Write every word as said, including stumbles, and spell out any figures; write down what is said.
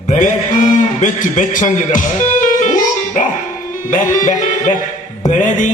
ಬೆಳೆ ಬೆಚ್ಚ ಬೆಚ್ಚಂಗಿದಾಳ. ಬೆ ಬೆ ಬೆ ಬೆ ಬೆಳೆದಿ.